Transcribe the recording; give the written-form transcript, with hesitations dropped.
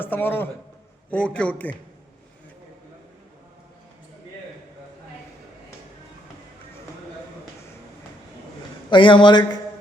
તમારો. Okay okay. અહીંયા અમારે.